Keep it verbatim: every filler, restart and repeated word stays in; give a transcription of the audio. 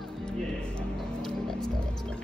Let's go, let's go.